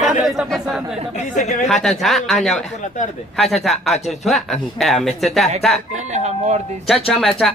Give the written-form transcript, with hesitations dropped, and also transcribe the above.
Está pasando, está pasando. Dice que por la tarde.